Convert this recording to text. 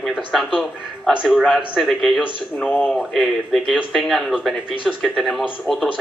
Mientras tanto, asegurarse de que ellos no, de que ellos tengan los beneficios que tenemos otros.